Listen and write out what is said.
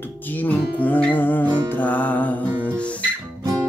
Que me encontras.